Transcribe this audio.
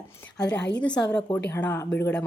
ಆದರೆ 5,000 ಕೋಟಿ ಹಣ ಬಿಡುಗಡೆ.